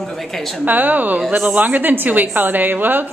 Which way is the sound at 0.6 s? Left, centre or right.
Right.